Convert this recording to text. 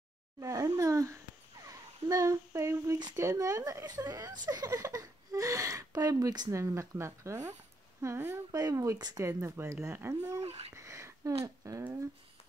Ano? Na, 5 weeks ka na. 5 weeks nang naknak ka? Ha? 5 weeks ka na pala. Ano?